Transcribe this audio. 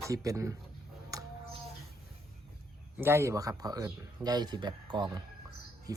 ที่เป็น ใยบ่ครับเขาเอิ้นใยที่แบบกอง ที่